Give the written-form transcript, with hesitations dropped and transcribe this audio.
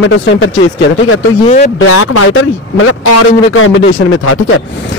उस time purchase किया था, ठीक है। तो ये ब्लैक वाइट और मतलब ऑरेंज में कॉम्बिनेशन में था, ठीक है।